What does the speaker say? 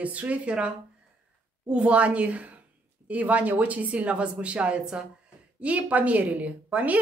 Из шифера у Вани. И Ваня очень сильно возмущается. И померили.